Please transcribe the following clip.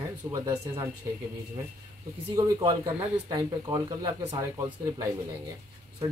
सुबह 10 से शाम 6 के बीच में। तो किसी को भी कॉल करना है तो इस टाइम पे कॉल कर ले, आपके सारे कॉल्स के रिप्लाई मिलेंगे। सर।